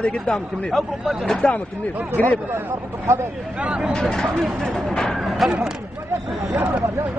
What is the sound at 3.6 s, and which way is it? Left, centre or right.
Speech, centre.